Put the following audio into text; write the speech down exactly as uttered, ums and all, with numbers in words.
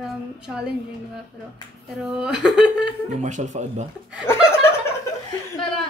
Um, challenging, di ba? Pero, pero, Yung Marshall Faud ba? Para.